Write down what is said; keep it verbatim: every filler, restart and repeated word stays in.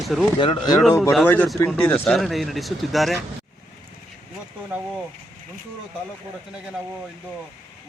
ಎರಡು ಎರಡು ಬಡ್ವೈಸರ್ ಪಿಂಟ್ ಇದೆ ಸರ್. ವಿಚಾರಣೆ ನಡೆಸುತ್ತಿದ್ದಾರೆ. ಇವತ್ತು ನಾವು ಹುಣಸೂರು ತಾಲೂಕು ರಚನೆಗೆ ನಾವು ಇಂದು.